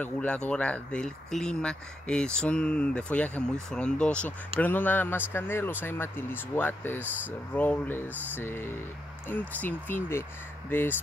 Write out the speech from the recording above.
Reguladora del clima, son de follaje muy frondoso, pero no nada más canelos, hay matilisguates, robles, un sinfín de